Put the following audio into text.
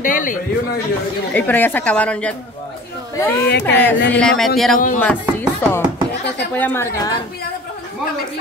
Ey, pero ya se acabaron ya. Sí, es que le metieron macizo. Es que se puede amargar.